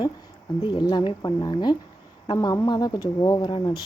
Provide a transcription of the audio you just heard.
வந்து எல்லாமே பண்ணாங்க. நம்ம அம்மா தான் கொஞ்சம் ஓவராக.